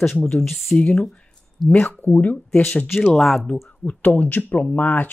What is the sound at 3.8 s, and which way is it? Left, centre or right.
Speech, left.